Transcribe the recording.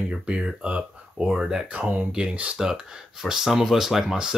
Your beard up or that comb getting stuck. For some of us like myself,